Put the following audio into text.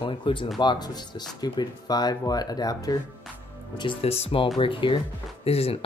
Includes in the box, which is the stupid 5-watt adapter, which is this small brick here. This is an